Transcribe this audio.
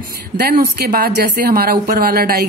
Then उसके बाद जैसे हमारा ऊपर वाला।